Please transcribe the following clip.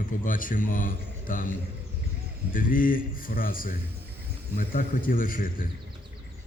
Побачимо там дві фрази. Ми так хотіли жити.